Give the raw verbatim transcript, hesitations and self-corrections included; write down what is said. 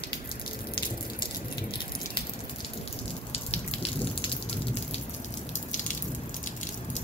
(no speech)